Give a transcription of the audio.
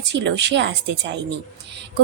ছিল সে আসতে চায়নি।